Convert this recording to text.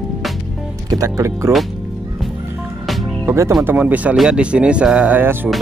Kita klik grup. Oke, teman-teman bisa lihat di sini saya sudah